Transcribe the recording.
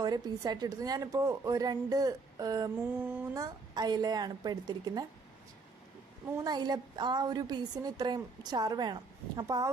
ഓരോ പീസായിട്ട് എടുത്തു. ഞാനിപ്പോൾ 2-3 അയിലയാണ് ഇപ്പോൾ എടുത്തിരിക്കുന്നത്. 3 അയില ആ ഒരു പീസിന് ഇത്രയും ചാറ് വേണം. അപ്പോൾ ആ